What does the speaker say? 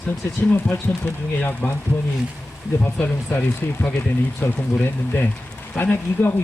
전체 7만 8천 톤 중에 약 1만 톤이 이제 밥쌀용 쌀이 수입하게 되는 입찰 공고를 했는데, 만약 이거하고